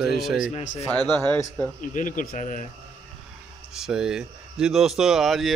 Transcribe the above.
सही सही, फ़ायदा है इसका? बिल्कुल फ़ायदा है। सही जी दोस्तों, आज ये।